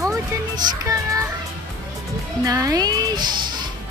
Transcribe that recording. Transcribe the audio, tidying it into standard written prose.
Oh, Tanishka. Nice.